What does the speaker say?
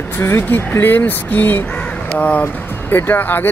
Suzuki claims কি এটা আগে।